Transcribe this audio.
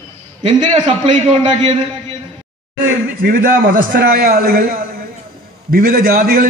എന്തിനാ സപ്ലൈകോ ഉണ്ടാക്കിയത്? വിവിധ മതസ്ഥരായ ആളുകൾ വിവിധ ജാതികളിൽ.